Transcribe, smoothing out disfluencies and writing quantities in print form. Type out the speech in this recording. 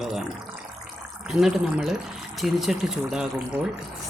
എന്നിട്ട് നമ്മൾ ചീനിച്ചട്ടി ചൂടാകുമ്പോൾ.